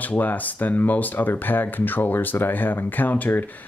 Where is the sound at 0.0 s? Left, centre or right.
Left.